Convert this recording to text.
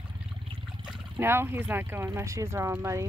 No, he's not going. My shoes are all muddy.